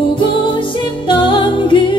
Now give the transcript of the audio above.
보고 싶던 그.